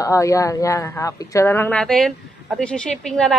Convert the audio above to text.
Oh, yan, yan. Ha, picture na lang natin. At isi-shipping na natin.